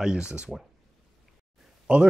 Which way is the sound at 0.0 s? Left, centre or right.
Centre.